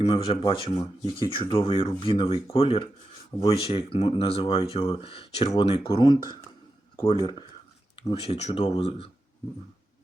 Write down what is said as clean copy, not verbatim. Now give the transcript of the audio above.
І ми вже бачимо, який чудовий рубіновий колір, або ще як називають його червоний корунд колір. Взагалі чудово.